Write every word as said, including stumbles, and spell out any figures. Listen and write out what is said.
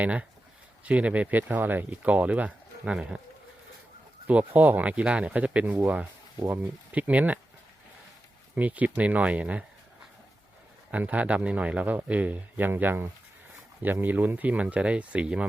นะ ชื่อในใบเพชรเขาอะไรอีกอหรือเปล่านั่นแหละฮะ ตัวพ่อของอากิล่าเนี่ยเขาจะเป็นวัววัวมี pigment อะ มีขีบหน่อยๆนะ อัณฑะดำหน่อยๆแล้วก็เออยังยัง ยังมีลุ้นที่มันจะได้สีมา